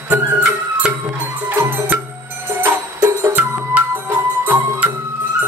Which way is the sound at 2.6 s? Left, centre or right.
Right.